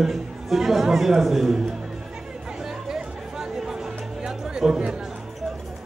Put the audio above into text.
Ce qui va se passer là, c'est. Ok.